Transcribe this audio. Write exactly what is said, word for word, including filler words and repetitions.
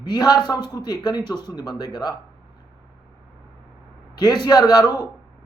బీహార్ సంస్కృతి ఎక్కడి నుంచి వస్తుంది మన దగ్గర? కేసీఆర్ గారు.